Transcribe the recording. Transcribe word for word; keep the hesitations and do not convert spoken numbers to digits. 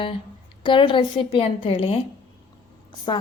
Curd recipe ಅಂಥೇಳಿ.